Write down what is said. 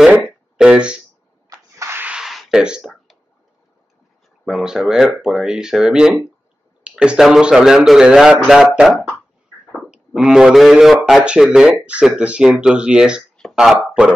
Es esta. Vamos a ver, por ahí se ve bien. Estamos hablando de la Data modelo HD 710A Pro.